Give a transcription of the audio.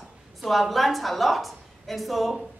So I've learned a lot, and so